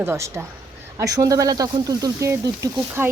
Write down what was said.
10টা। আর সন্ধ্যাবেলা তখন তুলতুলকে দুধটুকু খাই।